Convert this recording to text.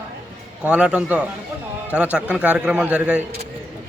కోలాటంతో చాలా చక్కని కార్యక్రమాలు జరిగాయి.